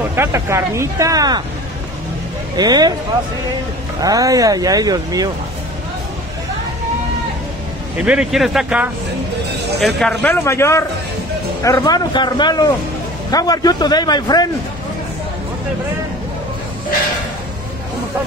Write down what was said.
Tanta carnita. ¿Eh? Ay, ay, ay, Dios mío. Y miren quién está acá. El Carmelo Mayor. Hermano Carmelo. How are you today, my friend? ¿Cómo estás?